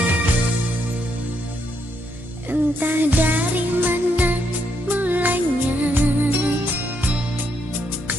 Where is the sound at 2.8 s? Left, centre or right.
Right.